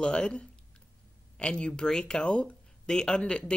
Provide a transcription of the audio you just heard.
Blood and you break out, they